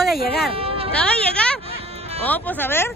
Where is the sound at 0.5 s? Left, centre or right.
Centre.